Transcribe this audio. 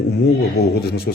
Умови або угоди з Московським.